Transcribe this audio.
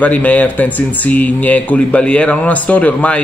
Vari Mertens, Insigne, Koulibaly erano una storia ormai